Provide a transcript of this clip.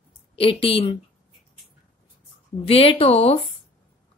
18। Weight of